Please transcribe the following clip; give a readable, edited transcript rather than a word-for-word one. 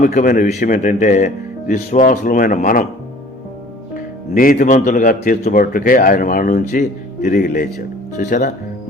ప్రాముఖ్యమైన విషయం ఏంటంటే, విశ్వాసులమైన మనం నీతిమంతులుగా తీర్చబడుటకే ఆయన మన నుంచి తిరిగి లేచాడు. చూసారా?